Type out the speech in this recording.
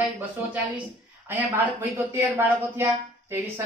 240. અહીંયા બાળક ભાઈ તો 13 બાળકો થયા, તો એની.